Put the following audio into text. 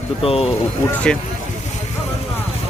দুটো উঠছে।